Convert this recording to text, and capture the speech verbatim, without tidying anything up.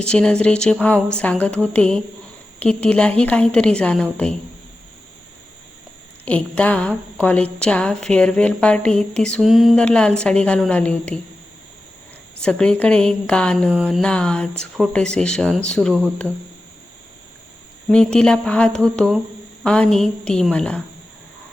तिचे नजरेचे भाव सांगत होते की तिलाही काहीतरी जाणवतंय. एकदा कॉलेजच्या फेअरवेल पार्टीत ती सुंदर लाल साडी घालून आली होती. सगळीकडे गाणं, नाच, फोटो सेशन सुरू होतं. मी तिला पाहत होतो आणि ती मला.